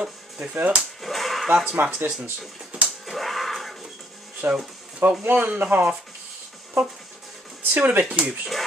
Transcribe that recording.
A bit further. That's max distance. So about 1.5, about 2 and a bit cubes.